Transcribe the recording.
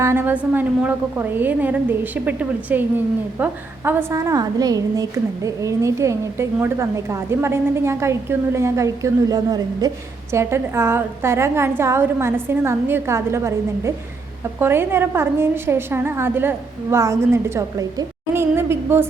ഷാനവാസും അനുമോളൊക്കെ കുറേ നേരം ദേഷ്യപ്പെട്ട് വിളിച്ചു കഴിഞ്ഞപ്പോൾ അവസാനം ആദില എഴുന്നേൽക്കുന്നുണ്ട്. എഴുന്നേറ്റ് കഴിഞ്ഞിട്ട് ഇങ്ങോട്ട് തന്നേക്കാം. ആദ്യം പറയുന്നുണ്ട് ഞാൻ കഴിക്കൊന്നുമില്ല, ഞാൻ കഴിക്കൊന്നുമില്ല എന്ന് പറയുന്നുണ്ട്. ചേട്ടൻ തരാൻ കാണിച്ച ആ ഒരു മനസ്സിന് നന്ദിയൊക്കെ ആദില പറയുന്നുണ്ട്. കുറേ നേരം പറഞ്ഞതിന് ശേഷമാണ് ആദില വാങ്ങുന്നുണ്ട് ചോക്ലേറ്റ്. അങ്ങനെ ഇന്ന് ബിഗ് ബോസ്.